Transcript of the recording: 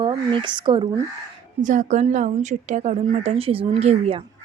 Mix करून झाकण लावून शिट्ट्या काढून मटण शिजवून घेऊया.